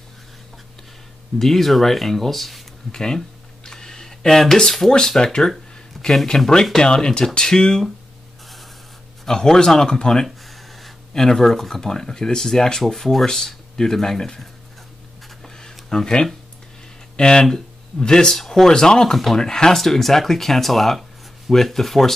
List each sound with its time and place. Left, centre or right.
1.4 s speech: centre
2.9 s speech: centre
3.6 s a sound: centre
5.2 s speech: centre
9.3 s speech: centre
10.2 s a sound: centre
11.1 s speech: centre
15.4 s a sound: centre
15.9 s speech: centre
18.4 s speech: centre
18.7 s speech: centre